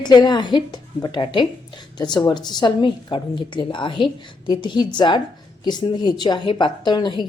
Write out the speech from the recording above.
घेतलेले आहेत बटाटे, त्याचं वरचं साल मी काढून घेतलेलं आहे. तिथेही जाड किसून घ्यायची आहे, पातळ नाही.